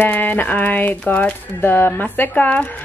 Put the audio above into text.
Then I got the Maseca.